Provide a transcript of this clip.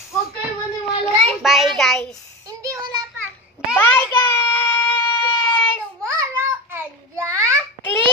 Huwag kayo maniwala. Bye, guys. Hindi, wala pa. Bye, guys! Tomorrow and just Click.